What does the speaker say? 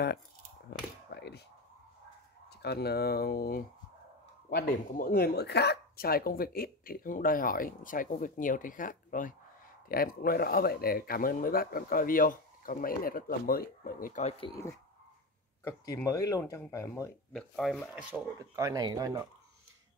Vậy đi. Chứ còn quan điểm của mỗi người mỗi khác, xài công việc ít thì không đòi hỏi, xài công việc nhiều thì khác rồi. Thì em cũng nói rõ vậy để cảm ơn mấy bác đang coi video. Con máy này rất là mới, mọi người coi kỹ này, cực kỳ mới luôn chứ không phải mới. Được coi mã số, được coi này coi nọ.